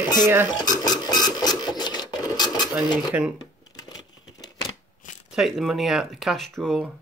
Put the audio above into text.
Here, and you can take the money out the cash drawer.